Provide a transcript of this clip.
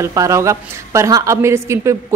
पा रहा होगा। पर हाँ, अब मेरे स्किन पे।